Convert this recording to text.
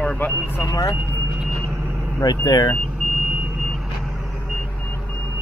Power button somewhere. Right there.